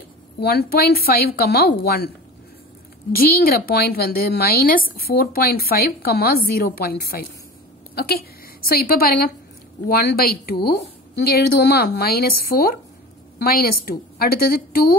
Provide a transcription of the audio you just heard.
1.5, 1. ஜிங்கிற point வந்து -4.5, 0.5. Okay, so இப்போ பாருங்க, 1 by 2 இங்க எழுதுவோமா? -4 -2, அடுத்தது 2.